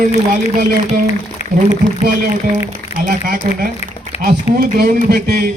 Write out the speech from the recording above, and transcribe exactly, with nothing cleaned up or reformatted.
రెండు వాలీబాల్ ఇవ్వటం, రెండు ఫుట్బాల్ ఇవ్వటం, అలా కాకుండా ఆ స్కూల్ గ్రౌండ్ని బట్టి.